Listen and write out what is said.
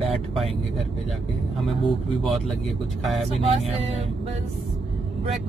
बैठ पाएंगे घर पे जाके। हमें भूख भी बहुत लगी है, कुछ खाया भी नहीं है हमने। बस।